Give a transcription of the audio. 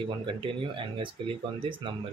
Click on continue and guys click on this number.